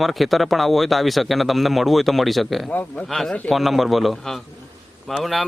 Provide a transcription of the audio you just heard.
તમારા ખેતરે પણ આવવું હોય તો આવી શકે અને તમને મળવું હોય તો મળી શકે. હા sir. Phone number બોલો. હા, મારું નામ.